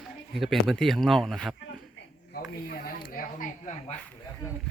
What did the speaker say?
นี่ก็เป็นพื้นที่ข้างนอกนะครับ เขามีอันนั้นอยู่แล้วเขามีเครื่องวัดอยู่แล้วเครื่อง